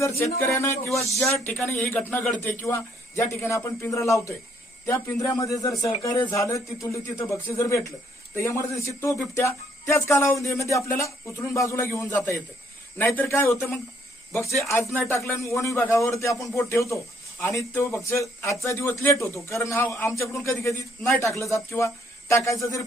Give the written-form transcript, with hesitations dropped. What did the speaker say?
जर शेतकऱ्यांना किंवा ज्या ठिकाणी ही घटना घडते किंवा ज्या ठिकाणी आपण पिंजरा लावतोय त्या पिंजऱ्यामध्ये जर सहकार्य झालं, तिथून तिथं बक्षीस जर भेटलं तर इमर्जन्सी तो बिबट्या त्याच कालावधीमध्ये आपल्याला उचलून बाजूला घेऊन जाता येतं. नाहीतर काय होतं, मग बक्षीस आज नाही टाकलं आणि वन विभागावरती आपण बोट ठेवतो आणि तो बक्षीस आजचा दिवस लेट होतो, कारण हा आमच्याकडून कधी कधी नाही टाकलं जात किंवा टाकायचं जरी.